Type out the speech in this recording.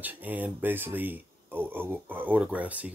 And basically, autograph.